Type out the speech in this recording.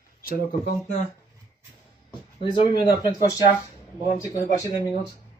Szerokokątne. No i zrobimy na prędkościach, bo mam tylko chyba 7 minut.